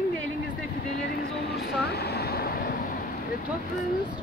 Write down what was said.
De elinizde fideleriniz olursa toprağınız